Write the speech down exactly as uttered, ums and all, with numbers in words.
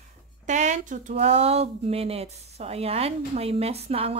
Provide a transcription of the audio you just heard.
ten to twelve minutes. So, ayan, may mess na ang